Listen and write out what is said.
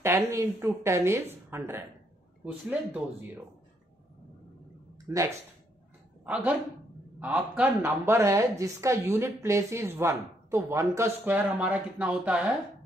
10 into 10 is 100, उसलिए 2 0। Next, अगर आपका number है जिसका unit place is 1, तो 1 का स्क्वायर हमारा कितना होता है?